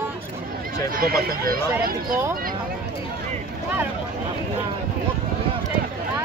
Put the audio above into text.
Εξαιρετικό Παρθένη Λέλα. Εξαιρετικό.